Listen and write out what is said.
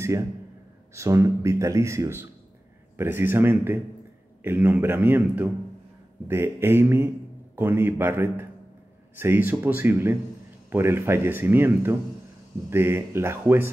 Son vitalicios. Precisamente, el nombramiento de Amy Coney Barrett se hizo posible por el fallecimiento de la jueza.